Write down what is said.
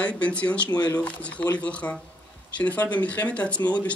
בן ציון שמואלוף, זכרו לברכה, שנפל במלחמת העצמאות.